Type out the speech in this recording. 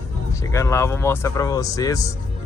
Chegando lá eu vou mostrar pra vocês.